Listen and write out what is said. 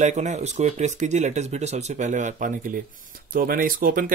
Icon है उसको भी प्रेस कीजिए लेटेस्ट वीडियो सबसे पहले पाने के लिए। तो मैंने इसको ओपन कर।